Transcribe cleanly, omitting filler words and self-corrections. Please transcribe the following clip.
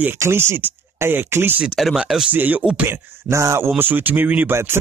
Clean sheet, ɛyɛ clean sheet ɛde ma FC ɛyɛ Open, na wɔn nso etumi win by.